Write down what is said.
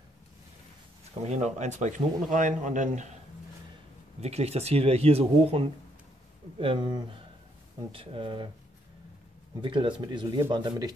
Jetzt kommen hier noch ein, zwei Knoten rein und dann wickle ich das hier wieder hier so hoch und wickel das mit Isolierband, damit ich